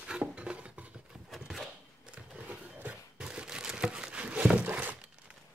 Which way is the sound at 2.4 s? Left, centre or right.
Right.